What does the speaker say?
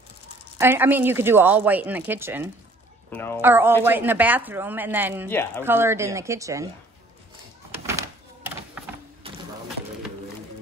I mean, you could do all white in the kitchen. No. Or all white in the bathroom and then colored in the kitchen. Yeah.